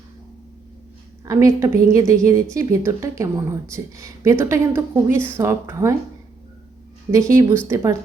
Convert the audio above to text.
আমি একটা ভেঙে দেখিয়ে দিচ্ছি ভেতরটা কেমন হচ্ছে। ভেতরটা কিন্তু খুবই সফট হয়, দেখেই বুঝতে পারছি।